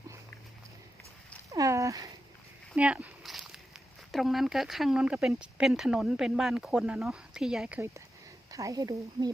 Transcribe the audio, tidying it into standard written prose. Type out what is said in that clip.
เนี่ย ตรงนั้นก็ข้างนั้นก็เป็นถนนเป็นบ้านคนนะเนาะที่ยายเคย ถ่ายให้ดูมี